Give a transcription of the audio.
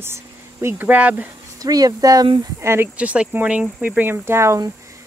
We grab 3 of them, and just like morning, we bring them down.